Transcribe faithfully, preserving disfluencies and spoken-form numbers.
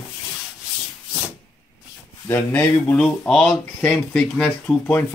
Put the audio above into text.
They're navy blue, all same thickness, two point